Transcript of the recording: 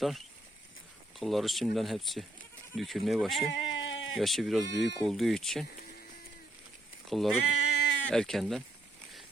Kılları şimdiden hepsi dökülmeye başlıyor. Yaşı biraz büyük olduğu için kılları erkenden.